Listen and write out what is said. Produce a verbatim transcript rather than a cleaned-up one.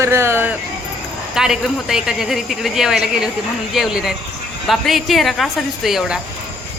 तर अं, कार्यक्रम होता एकाच्या घरी, तिकडे जेवायला गेले होते म्हणून जेवले नाहीत. बापरे, चेहरा कसा दिसतोय एवढा.